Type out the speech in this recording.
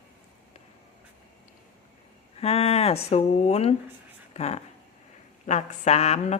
50ค่ะ หลัก3เนาะ